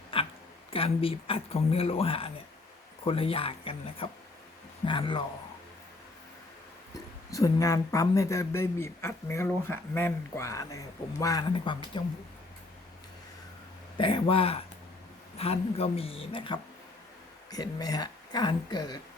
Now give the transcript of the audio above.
อัดการบีบอัดของเนื้อโลหะเนี่ย คนละอย่างกันนะครับ งานหล่อ ส่วนงานปั๊มเนี่ยจะได้บีบอัดเนื้อโลหะแน่นกว่านะครับผมว่านะในความคิดของผม แต่ว่า ท่านก็มีนะครับ เห็นไหมฮะ การเกิด